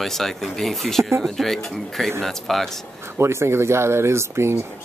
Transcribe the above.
Cycling being featured in the Grape Nuts box. What do you think of the guy that is being